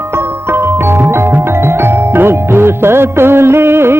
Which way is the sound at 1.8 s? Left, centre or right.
Right.